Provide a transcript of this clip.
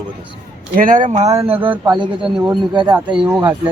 येणाऱ्या महानगरपालिकेच्या निवडणुका आता येऊ घातल्या.